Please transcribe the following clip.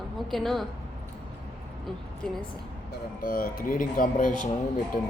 ఓకేనా? తినేసి. Reading comprehension అని పెట్టాను.